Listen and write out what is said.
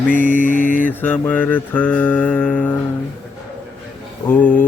Swami Samarth.